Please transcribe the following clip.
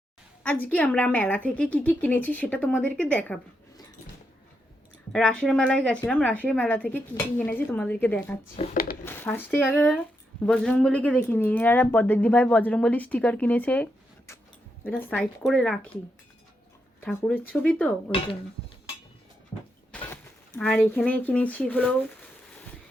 আজকে আমরা মেলা থেকে কি কি কিনেছি সেটা তোমাদেরকে দেখাবো। রাসের মেলায় গেছিলাম, রাসের মেলা থেকে কি কি কিনেছি তোমাদেরকে দেখাচ্ছি। ফার্স্টে আগে বজরংবলীকে দেখিনি, এরা দিদিভাই বজরংবলী স্টিকার কিনেছে, এটা সাইড করে রাখি, ঠাকুরের ছবি তো ওই জন্য। আর এখানে কিনেছি হলো।